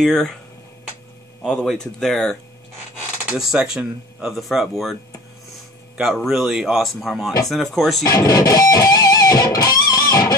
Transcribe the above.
Here all the way to there, this section of the fretboard got really awesome harmonics. And of course you can do it.